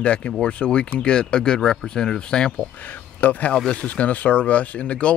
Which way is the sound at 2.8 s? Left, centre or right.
Left.